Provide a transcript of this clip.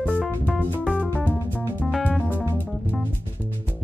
(no speech)